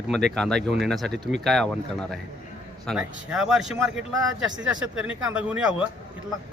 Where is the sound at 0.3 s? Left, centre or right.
Centre.